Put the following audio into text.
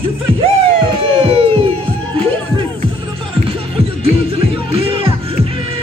Yeah.